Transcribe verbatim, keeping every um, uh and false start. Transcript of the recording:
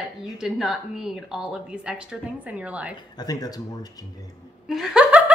You did not need all of these extra things in your life. I think that's a more interesting game.